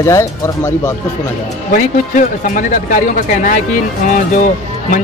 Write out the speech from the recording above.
जाए और हमारी बात को सुना जाए। वहीं कुछ संबंधित अधिकारियों का कहना है कि जो।